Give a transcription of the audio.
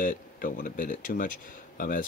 Don't want to bend it too much. As